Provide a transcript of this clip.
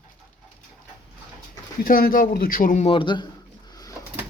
Bir tane daha burada Çorum vardı.